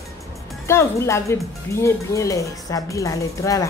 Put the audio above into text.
Quand vous lavez bien, bien les habits là, les draps là,